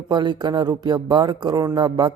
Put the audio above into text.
પાલિકાના રૂપિયા 12 કરોડના બાકી.